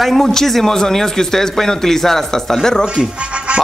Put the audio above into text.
Hay muchísimos sonidos que ustedes pueden utilizar, hasta el de Rocky.